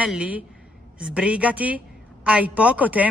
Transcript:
Ellie, sbrigati, hai poco tempo.